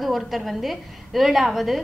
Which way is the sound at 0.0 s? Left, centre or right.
Centre.